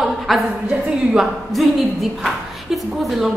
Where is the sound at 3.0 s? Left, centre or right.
Centre.